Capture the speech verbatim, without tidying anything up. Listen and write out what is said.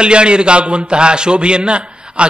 ಕಲ್ಯಾಣಿಯರಿಗಾಗುವಂತಹ ಶೋಭೆಯನ್ನ ಆ.